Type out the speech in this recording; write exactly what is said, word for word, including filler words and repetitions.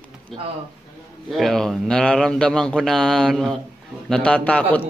Oo. Pero nararamdaman ko na natatakot.